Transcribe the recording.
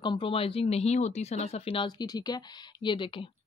Compromising नहीं होती सना सफ़ीनाज़ की, ठीक है। ये देखें।